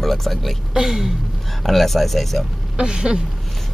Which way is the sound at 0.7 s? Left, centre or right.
Centre.